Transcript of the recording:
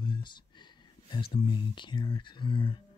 That's the main character.